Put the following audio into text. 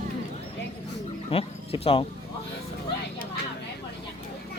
12.